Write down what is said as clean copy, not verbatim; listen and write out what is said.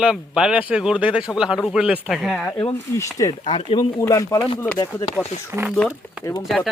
বাইরে আসলে গরু দেখে দেখে সবগুলো হাঁটুর উপরে লেজ থাকে। হ্যাঁ, এবং স্টেট আর এবং উলান পালান গুলো দেখো যে কত সুন্দর এবং